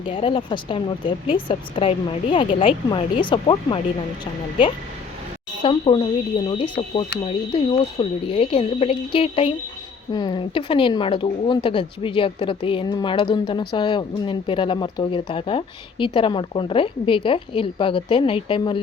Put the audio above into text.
ಯಾರೆಲ್ಲ first time ನೋಡ್ತೀರಾ, please subscribe ಮಾಡಿ, ಹಾಗೆ ಲೈಕ್ ಮಾಡಿ, ಸಪೋರ್ಟ್ ಮಾಡಿ ನನ್ನ ಚಾನಲ್ಗೆ. ಸಂಪೂರ್ಣ ವಿಡಿಯೋ ನೋಡಿ ಸಪೋರ್ಟ್ ಮಾಡಿ. ಇದು ಯೂಸ್ಫುಲ್ ವಿಡಿಯೋ. ಏಕೆಂದರೆ ಬೆಳಗ್ಗೆ ಟೈಮ್ ಟಿಫನ್ ಏನು ಮಾಡೋದು ಅಂತ ಗಜಿಬಿಜಿ ಆಗ್ತಿರುತ್ತೆ. ಏನು ಮಾಡೋದು ಅಂತಲೂ ಸಹ ನೆನಪಿರಲ್ಲ, ಮರ್ತೋಗಿರ್ತಾಗ ಈ ಥರ ಮಾಡಿಕೊಂಡ್ರೆ ಬೇಗ ಹೆಲ್ಪ್ ಆಗುತ್ತೆ ನೈಟ್ ಟೈಮಲ್ಲಿ.